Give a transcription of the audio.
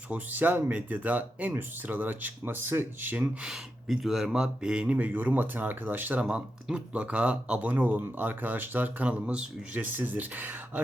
Sosyal medyada en üst sıralara çıkması için videolarıma beğeni ve yorum atın arkadaşlar ama mutlaka abone olun arkadaşlar. Kanalımız ücretsizdir.